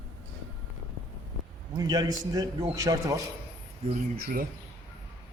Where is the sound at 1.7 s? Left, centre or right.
Centre.